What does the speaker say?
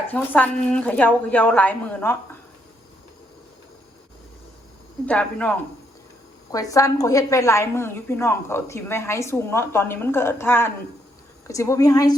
เฮาสั่นเขย่าเขย่าหลายมื้อเนาะ จ้าพี่น้อง ข่อยสั่นข่อยเฮ็ดไว้หลายมื้ออยู่พี่น้อง เขาถิ่มไว้ไหสูงเนาะ ตอนนี้มันก็ทาน ก็สิบ่มีไห